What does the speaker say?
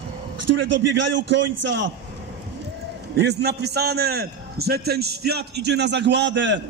Które dobiegają końca. Jest napisane, że ten świat idzie na zagładę.